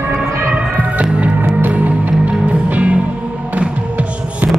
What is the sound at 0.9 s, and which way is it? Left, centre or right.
Music, right.